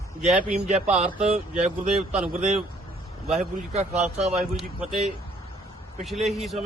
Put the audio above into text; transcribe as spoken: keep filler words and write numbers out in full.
جے بھیم، جے بھارت، جے گردیو، دھن گردیو، واہگرو جی کا خالصہ، واہگرو جی کی فتح۔ پچھلے ہی سمیں۔